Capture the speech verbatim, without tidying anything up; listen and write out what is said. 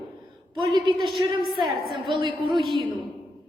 Полюбіте щирим серцем велику руїну.